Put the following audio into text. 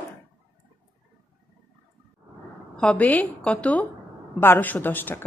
হবে কত? 1210 টাকা।